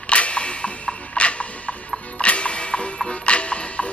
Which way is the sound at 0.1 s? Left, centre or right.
Left.